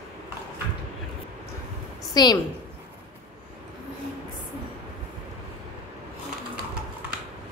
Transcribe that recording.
Same.